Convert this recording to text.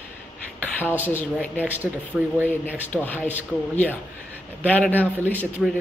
Houses right next to the freeway and next to a high school. Yeah, bad enough, at least the three.